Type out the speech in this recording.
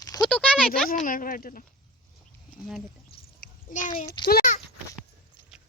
Photo काढायचा. तुला.